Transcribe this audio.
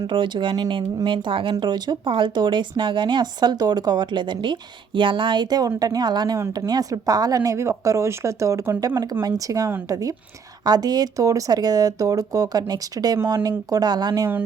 రోజు కానీ మేము తాగని రోజు పాలు తోడేసినా కానీ అస్సలు తోడుకోవట్లేదండి. ఎలా అయితే ఉంటాయో అలానే ఉంటున్నాయి. అసలు పాలు అనేవి ఒక్క రోజులో తోడుకుంటే మనకి మంచిగా ఉంటుంది. అదే తోడు సరిగా తోడుకోక next day morning కూడా అలానే.